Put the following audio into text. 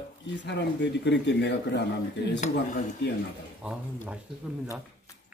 이 사람들이 그렇게 내가 그래 안 합니까? 예술 감각이 뛰어나다고. 아, 맛있습니다.